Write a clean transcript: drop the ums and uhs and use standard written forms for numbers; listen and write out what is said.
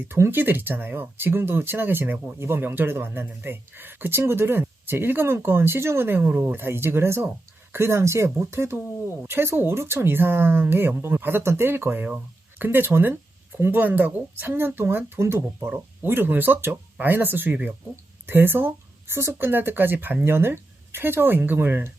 동기들 있잖아요. 지금도 친하게 지내고 이번 명절에도 만났는데 그 친구들은 이제 1금융권 시중은행으로 다 이직을 해서 그 당시에 못해도 최소 5, 6천 이상의 연봉을 받았던 때일 거예요. 근데 저는 공부한다고 3년 동안 돈도 못 벌어. 오히려 돈을 썼죠. 마이너스 수입이었고. 돼서 수습 끝날 때까지 반년을 최저임금을